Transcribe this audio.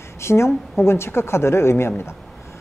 신용 혹은 체크카드를 의미합니다.